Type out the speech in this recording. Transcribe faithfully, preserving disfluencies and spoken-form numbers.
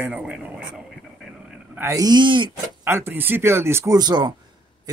Bueno, bueno, bueno, bueno, bueno, bueno. Ahí, al principio del discurso,